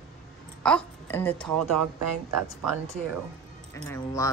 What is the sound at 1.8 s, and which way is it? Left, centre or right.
Speech, right.